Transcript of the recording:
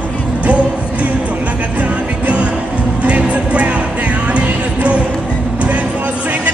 Hold steel like a Tommy gun. Gets the crowd down in his throat. Fans wanna sing.